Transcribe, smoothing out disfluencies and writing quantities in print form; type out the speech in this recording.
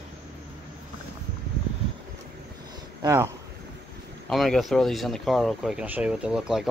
Now, I'm going to go throw these in the car real quick and I'll show you what they look like.